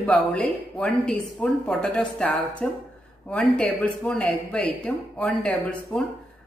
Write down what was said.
ബൗളിൽ 1 teaspoon potato സ്റ്റാർച്ചും 1 table spoon egg വൈറ്റും 1 table spoon